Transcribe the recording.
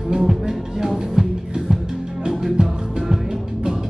Wil met jou vliegen, elke dag naar Japan.